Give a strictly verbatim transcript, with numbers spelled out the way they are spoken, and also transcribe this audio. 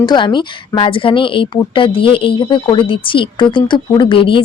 কিন্তু আমি মাঝখানে এই পুরটা দিয়ে এইভাবে করে দিচ্ছি, একটু কিন্তু পুর বেরিয়ে।